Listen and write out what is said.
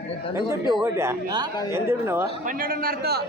ఎంత చెప్పి ఒకటి? ఎంత చెప్పినావా? 12.5తో.